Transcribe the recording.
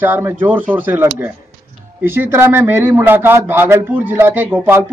प्रचार में जोर शोर से लग गए। इसी तरह में मेरी मुलाकात भागलपुर जिला के गोपालपुर।